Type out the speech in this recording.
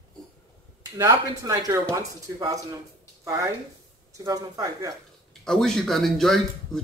Now, I've been to Nigeria once in 2005. 2005, yeah. I wish you can enjoy it with.